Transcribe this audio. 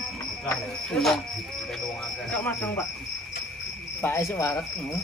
Iya. Kak madang, Pak. Pak esuk wareg.